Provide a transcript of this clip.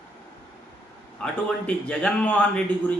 అటువంటి జగన్మోహన్ రెడ్డి గురించి.